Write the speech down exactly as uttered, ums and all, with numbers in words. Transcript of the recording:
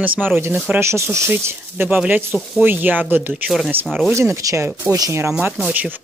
Смородины хорошо сушить, добавлять сухую ягоду черной смородины к чаю. Очень ароматно, очень вкусно.